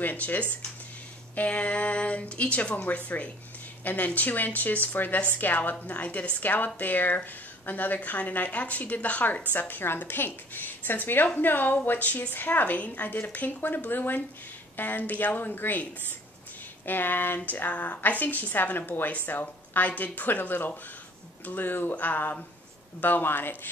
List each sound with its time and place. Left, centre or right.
0.0 s a woman's voice: left
17.4 s a woman's voice: left